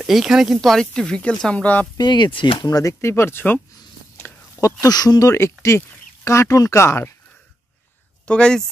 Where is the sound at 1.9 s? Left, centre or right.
Left.